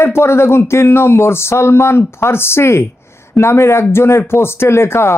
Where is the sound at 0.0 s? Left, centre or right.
Left.